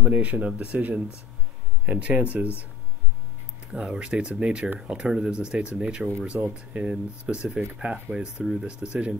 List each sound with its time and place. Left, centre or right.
0.1 s speech: right
3.7 s speech: centre